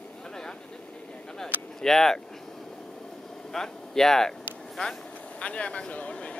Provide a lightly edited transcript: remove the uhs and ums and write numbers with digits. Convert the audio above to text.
Khánh ơi, Khánh. Khánh ơi. Dạ. Khánh. Dạ. Khánh, anh với em ăn được ổn.